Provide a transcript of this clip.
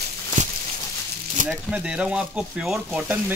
Next मैं दे रहा हूँ आपको प्योर कॉटन में।